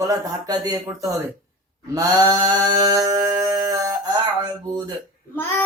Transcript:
গলা ধাক্কা দিয়ে পড়তে হবে। মা আ'বুদ। মা।